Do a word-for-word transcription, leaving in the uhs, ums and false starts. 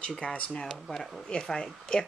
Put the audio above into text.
You guys know what if I if.